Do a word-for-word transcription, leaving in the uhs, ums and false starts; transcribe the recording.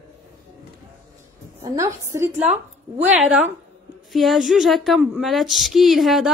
عندنا واحد السريتله واعرة فيها جوج هكا على التشكيل هذا.